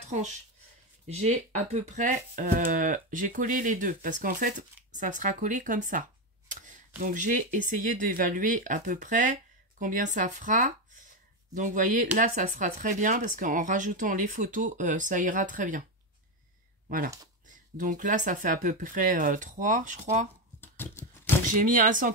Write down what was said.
Tranche. J'ai à peu près, j'ai collé les deux parce qu'en fait, ça sera collé comme ça. Donc, j'ai essayé d'évaluer à peu près combien ça fera. Donc, vous voyez, là, ça sera très bien parce qu'en rajoutant les photos, ça ira très bien. Voilà. Donc là, ça fait à peu près 3, je crois. Donc, j'ai mis 1 cm.